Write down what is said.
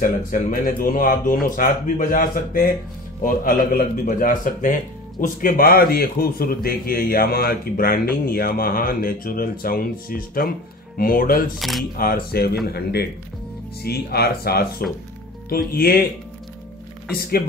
Selection मैंने दोनों, आप दोनों साथ भी बजा सकते हैं और अलग अलग भी बजा सकते हैं। उसके बाद ये खूबसूरत देखिए यामाहा की branding, Yamaha natural sound system model CR700, CR700। तो ये इसके।